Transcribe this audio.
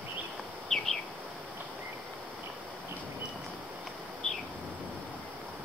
(no speech)